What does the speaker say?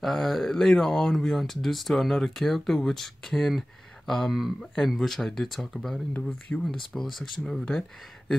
Later on, we are introduced to another character which can, and which I did talk about in the review in the spoiler section of that,